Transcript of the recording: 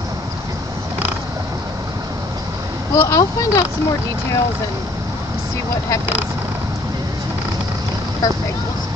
Well, I'll find out some more details and see what happens. Perfect.